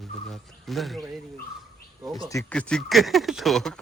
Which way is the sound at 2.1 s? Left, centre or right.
Centre.